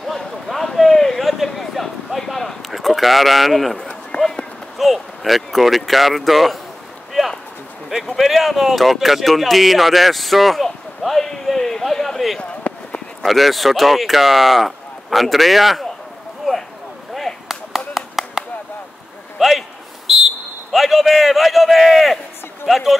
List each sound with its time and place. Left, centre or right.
0.0 s a sound: centre
3.7 s run: centre
4.7 s speech: centre
7.2 s a sound: centre
8.2 s speech: centre
17.1 s whip: centre
17.5 s clapping: centre
19.3 s a sound: centre
22.7 s speech: centre